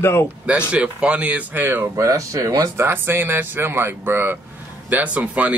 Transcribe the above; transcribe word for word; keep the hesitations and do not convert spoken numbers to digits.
That shit funny as hell, bro. That shit, once I seen that shit, I'm like, bruh, that's some funny.